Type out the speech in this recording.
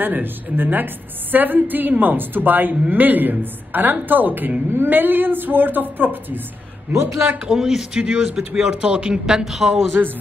Manage in the next 17 months to buy millions, and I'm talking millions worth of properties. Not like only studios, but we are talking penthouses,